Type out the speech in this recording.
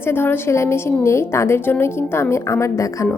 ধরো সেলাই মেশিন নেই, তাদের জন্যই কিন্তু আমি আমার দেখানো।